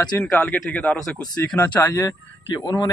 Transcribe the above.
प्राचीन काल के ठेकेदारों से कुछ सीखना चाहिए कि उन्होंने।